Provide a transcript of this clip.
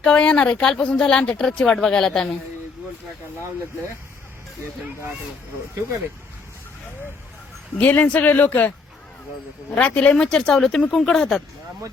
कवा येणार आहे? कालपासून झालं आमच्या ट्रकची वाट बघायला आता आम्ही. दोन ट्रका लावलं तर. ठेवू का रे? गेले ना सगळे लोक. रात्री लय मच्छर चावलं. तुम्ही कुंकड होतात?